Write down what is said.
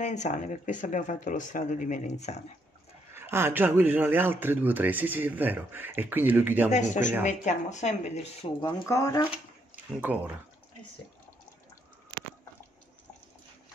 Melanzane, per questo abbiamo fatto lo strato di melanzane. Ah, già, quelle sono le altre due o tre, sì, è vero. E quindi lo chiudiamo con quelle Adesso ci altre. mettiamo sempre del sugo ancora. Ancora. Eh sì.